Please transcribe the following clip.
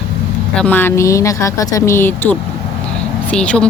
ประมาณนี้นะคะ ก็จะมีจุด สีชม